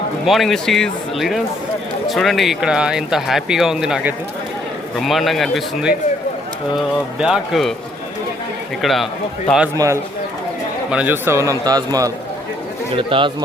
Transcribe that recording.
Good morning Vestige leaders. చూడండి, ఇక్కడ ఎంత హ్యాపీగా ఉంది, నాకైతే బ్రహ్మాండంగా అనిపిస్తుంది. బ్యాక్ ఇక్కడ తాజ్మహల్ మనం చూస్తూ ఉన్నాం. తాజ్మహల్ ఇక్కడ తాజ్మహల్.